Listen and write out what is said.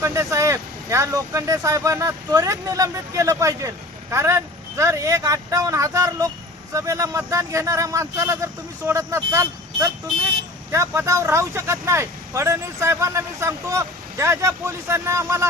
लोखंडे साहेब, या लोखंडे साहेबांना त्वरित निलंबित केलं पाहिजे. कारण जर एक 58,000 लोकसभेला मतदान घेणाऱ्या माणसाला जर तुम्ही सोडत नसाल तर तुम्ही त्या पदावर राहू शकत नाही. फडणवीस साहेबांना मी सांगतो, ज्या ज्या पोलिसांना आम्हाला